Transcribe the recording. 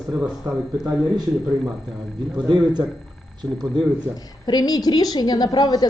Треба ставити питання, рішення приймати, а він подивиться чи не подивиться. Прийміть рішення направити.